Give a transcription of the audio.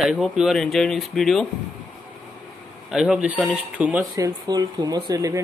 I hope you are enjoying this video. I hope this one is too much helpful, too much relevant.